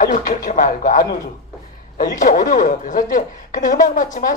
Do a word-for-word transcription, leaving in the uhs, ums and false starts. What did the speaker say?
아니, 그렇게 말고 안으로. 이렇게 어려워요. 그래서 이제 근데 음악 맞추면.